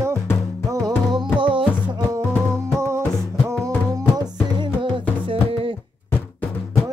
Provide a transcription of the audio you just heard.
عماس عماس عماس ما تسري.